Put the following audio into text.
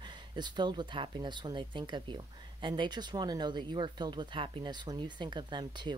is filled with happiness when they think of you. And they just want to know that you are filled with happiness when you think of them too.